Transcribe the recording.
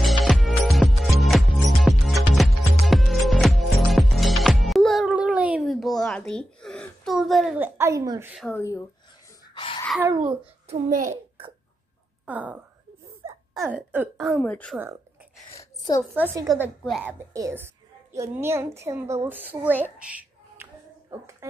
Hello everybody, today I'm gonna show you how to make a animatronic. So first you're gonna grab is your Nintendo Switch. Okay.